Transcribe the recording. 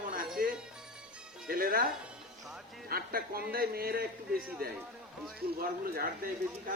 আছে, ছেলেরা ঝাড়টা কম দেয়, মেয়েরা একটু বেশি দেয়। স্কুল ঘরগুলো ঝাড় দেয় বেশি।